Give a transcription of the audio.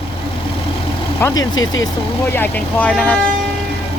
ท้องถิ่น 440บัวใหญ่แก่งคอยนะครับ